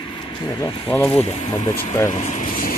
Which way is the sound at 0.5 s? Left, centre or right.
Centre.